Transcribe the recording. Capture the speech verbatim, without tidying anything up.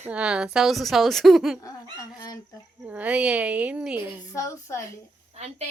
ఆ, సౌసు సౌసు. అంట. అయ్య, ఏంది? సౌసాలి. అంటే.